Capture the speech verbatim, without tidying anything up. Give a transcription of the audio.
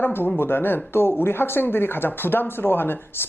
부분보다는 또 우리 학생들이 가장 부담스러워하는.